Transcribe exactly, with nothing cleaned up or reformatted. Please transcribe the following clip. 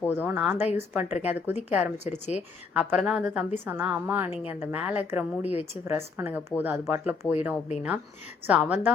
போதும். நான் தான் யூஸ் பண்ணிட்டுருக்கேன், அது கொதிக்க ஆரம்பிச்சிருச்சு. அப்புறம் தான் வந்து தம்பி சொன்னான், அம்மா நீங்கள் அந்த மேலே இருக்கிற மூடி வச்சு ப்ரெஸ் பண்ணுங்கள் போதும், அது பாட்டில் போயிடும் அப்படின்னா. ஸோ அவன் தான்.